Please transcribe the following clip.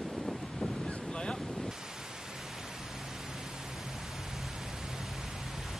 Lay up.